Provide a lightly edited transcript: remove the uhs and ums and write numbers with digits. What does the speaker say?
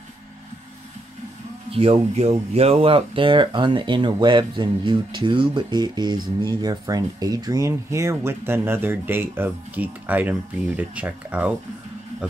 Yo, yo, yo, out there on the interwebs and YouTube, it is me, your friend Adrian, here with another Day of Geek item for you to check out.